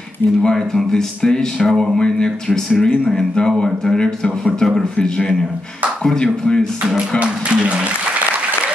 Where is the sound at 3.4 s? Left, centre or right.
Centre.